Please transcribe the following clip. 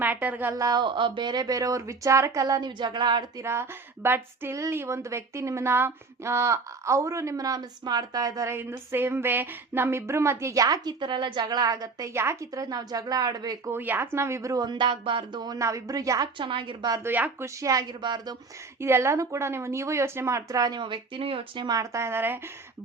ಮ್ಯಾಟರ್ಗೆಲ್ಲ, ಬೇರೆ ಬೇರೆಯವ್ರ ವಿಚಾರಕ್ಕೆಲ್ಲ ನೀವು ಜಗಳ ಆಡ್ತೀರಾ. ಬಟ್ ಸ್ಟಿಲ್ ಈ ಒಂದು ವ್ಯಕ್ತಿ ನಿಮ್ಮನ್ನ, ಅವರು ನಿಮ್ಮನ್ನ ಮಿಸ್ ಮಾಡ್ತಾ ಇದ್ದಾರೆ. In the same way, ನಮ್ಮಿಬ್ರ ಮಧ್ಯೆ ಯಾಕೆ ಈ ಥರ ಎಲ್ಲ ಜಗಳ ಆಗತ್ತೆ, ಯಾಕೆ ಈ ಥರ ನಾವು ಜಗಳ ಆಡಬೇಕು, ಯಾಕೆ ನಾವಿಬ್ರು ಒಂದಾಗಬಾರ್ದು, ನಾವಿಬ್ರು ಯಾಕೆ ಚೆನ್ನಾಗಿರ್ಬಾರ್ದು, ಯಾಕೆ ಖುಷಿಯಾಗಿರ್ಬಾರ್ದು, ಇದೆಲ್ಲಾನು ಕೂಡ ನೀವು ಯೋಚನೆ ಮಾಡ್ತೀರಾ, ನಿಮ್ಮ ವ್ಯಕ್ತಿನೂ ಯೋಚನೆ ಮಾಡ್ತಾ ಇದ್ದಾರೆ.